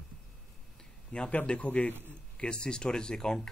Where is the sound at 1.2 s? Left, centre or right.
Left.